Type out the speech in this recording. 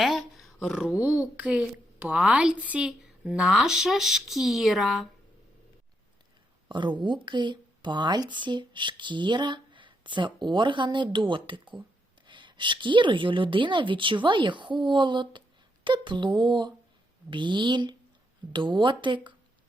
Руки, пальці, наша шкіра. Руки, пальці, шкіра – це органи дотику. Шкірою людина відчуває холод, тепло, біль, дотик.